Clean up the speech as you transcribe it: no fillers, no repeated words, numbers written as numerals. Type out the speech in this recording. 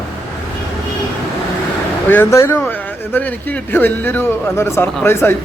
എന്തായാലും എനിക്ക് കിട്ടിയ വലിയൊരു എന്താ പറയുക സർപ്രൈസ് ആയി.